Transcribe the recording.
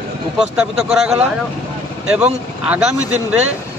ଉପସ୍ଥାପିତ କରାଗଲା ଏବଂ ଆଗାମୀ ଦିନରେ।